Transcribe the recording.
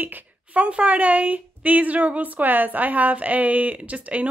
From Friday, these adorable squares. I have just a